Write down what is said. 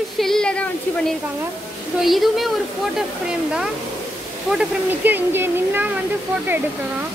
ஷெல்லில் தான் வச்சு பண்ணியிருக்காங்க. ஸோ இதுவுமே ஒரு ஃபோட்டோ ஃப்ரேம் தான். ஃபோட்டோ ஃப்ரேம் நிற்க இங்கே நின்னா வந்து ஃபோட்டோ எடுக்கலாம்.